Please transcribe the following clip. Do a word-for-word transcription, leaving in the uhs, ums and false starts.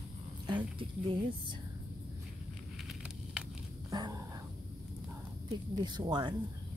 I'll take this. And take this one.